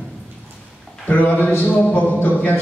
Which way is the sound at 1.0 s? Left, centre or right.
Left.